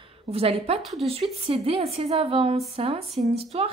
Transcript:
Vous n'allez pas tout de suite céder à ses avances, hein. C'est une histoire.